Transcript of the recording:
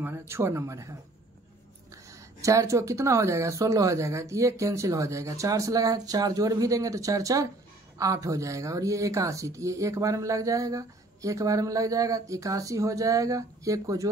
6 number है। 4 चौक कितना हो जाएगा, 16 हो जाएगा, तो ये कैंसिल हो जाएगा। 4 से लगा है, 4 जोड़ भी देंगे तो 4 4 8 हो जाएगा, और ये 81, ये एक बार में लग जाएगा, एक बार में लग जाएगा, 81 हो जाएगा। एक को जोड़।